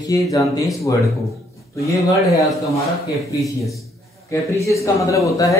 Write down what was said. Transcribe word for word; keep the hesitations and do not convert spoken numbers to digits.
देखिए जानते हैं इस वर्ड को। तो ये वर्ड है आज का हमारा कैप्रीशियस। कैप्रीशियस का मतलब होता है।